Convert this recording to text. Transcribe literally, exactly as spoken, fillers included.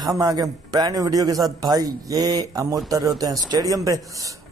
हम आ गए brand new video के साथ। भाई ये हम उतर रहे होते हैं स्टेडियम पे।